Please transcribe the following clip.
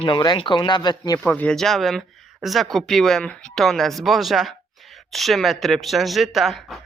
Jedną ręką nawet nie powiedziałem, zakupiłem tonę zboża, 3 metry pszenżyta.